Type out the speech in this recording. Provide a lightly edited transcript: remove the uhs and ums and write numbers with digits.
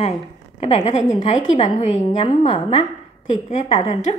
Này, các bạn có thể nhìn thấy khi bạn Huyền nhắm mở mắt thì sẽ tạo thành rất.